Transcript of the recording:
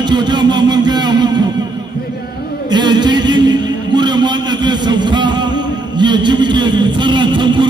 To dama mun gaya muku, jirgin gure ma da zai sauka ya jibge zaratan.